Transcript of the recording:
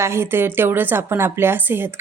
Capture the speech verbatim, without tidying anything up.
आहे ते तेवढंच आपण आपल्या सेहत.